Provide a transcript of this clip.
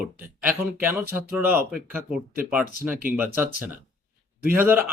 করতে। এখন কেন ছাত্ররা অপেক্ষা করতে পারছে না কিংবা চাচ্ছে না? 2000